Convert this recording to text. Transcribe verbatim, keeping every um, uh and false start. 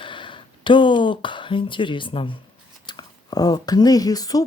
Так, интересно. Е, Книги.